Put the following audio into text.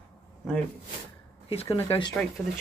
No, he's going to go straight for the